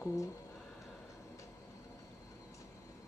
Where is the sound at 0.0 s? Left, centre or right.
Left.